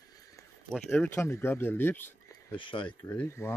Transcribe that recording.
Watch, every time you grab their lips, they shake. Ready?